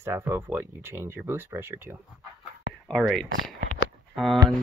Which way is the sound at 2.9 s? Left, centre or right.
Centre.